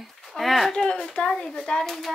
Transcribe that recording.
I want to do it with Daddy, but Daddy's